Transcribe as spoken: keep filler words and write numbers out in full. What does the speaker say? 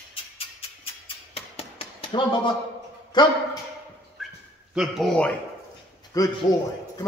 Come on, Bubba. Come. Good boy. Good boy. Come on.